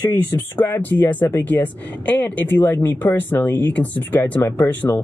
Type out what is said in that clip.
Sure you subscribe to Yes Epic Yes, and if you like me personally, you can subscribe to my personal.